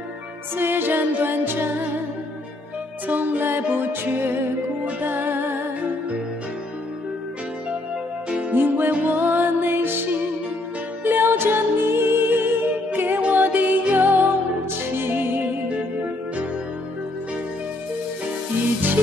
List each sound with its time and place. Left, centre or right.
0.6 s music: right
3.1 s music: right
8.5 s music: right
11.1 s music: right
13.2 s music: right